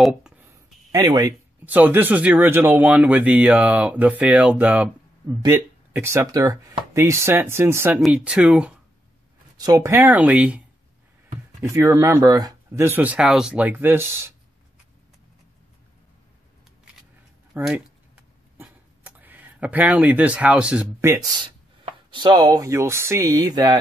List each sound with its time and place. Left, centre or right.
0.0 s a sound: centre
0.9 s speech: centre
11.6 s speech: centre
17.6 s speech: centre
18.6 s a sound: centre
21.5 s speech: right